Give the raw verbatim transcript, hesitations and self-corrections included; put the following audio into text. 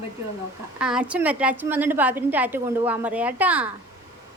പറ്റുമോ നോക്കാം. ആ, അച്ഛൻ പറ്റാ. അച്ഛൻ വന്നിട്ട് പാപ്പിനും ടാറ്റ കൊണ്ടുപോകാൻ പറയാട്ടാ.